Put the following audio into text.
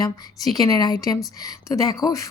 চিকেনের আইটেমস। তো দেখো।